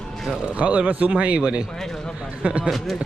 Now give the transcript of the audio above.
เขาเอิ้นว่าซุ้มให้บ่นี่ ไม่แล้วครับ